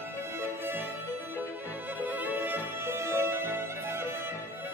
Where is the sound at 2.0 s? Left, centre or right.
Right.